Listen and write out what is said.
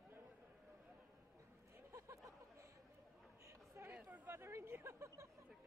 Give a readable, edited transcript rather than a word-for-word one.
Sorry for bothering you.